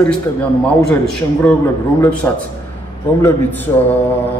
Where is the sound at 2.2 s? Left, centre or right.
Centre.